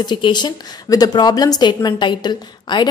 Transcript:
With the problem statement title,